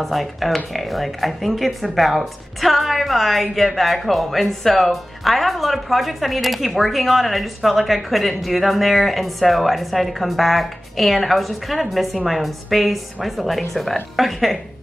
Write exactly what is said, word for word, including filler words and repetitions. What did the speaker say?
Was like, okay, like I think it's about time I get back home. And so I have a lot of projects I need to keep working on, and I just felt like I couldn't do them there. And so I decided to come back, and I was just kind of missing my own space. Why is the lighting so bad? Okay.